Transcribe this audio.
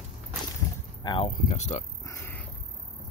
Ow, got stuck.